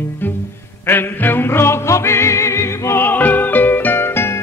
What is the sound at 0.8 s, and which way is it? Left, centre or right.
Music, left.